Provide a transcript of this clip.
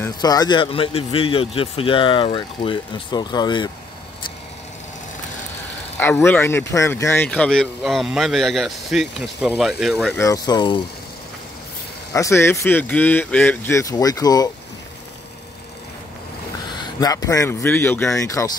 So I just have to make this video just for y'all right quick and stuff called it. I really ain't been playing the game cause it Monday I got sick and stuff like that right now. So I said it feel good that just wake up not playing the video game cause.